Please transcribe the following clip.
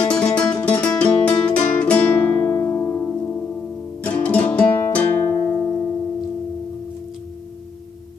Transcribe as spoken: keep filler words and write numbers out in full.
(no speech)